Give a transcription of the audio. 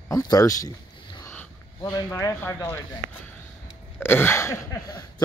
I'm thirsty. Well, then buy a $5 drink.